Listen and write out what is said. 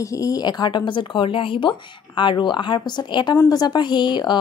C 11টামান বজাত ঘৰলৈ আহিব আৰু অহাৰ পাছত 1টামান বজাৰ পৰা সেই।